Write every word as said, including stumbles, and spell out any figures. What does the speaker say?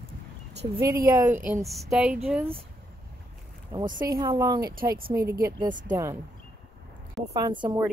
To video in stages, and we'll see how long it takes me to get this done. We'll find somewhere to